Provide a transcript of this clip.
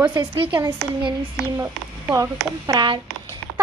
Vocês clicam na estrelinha ali em cima, coloca comprar.